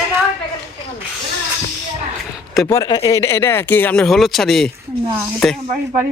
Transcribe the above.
তো পর এটা কি আপনার হলুদ শাড়ি? না।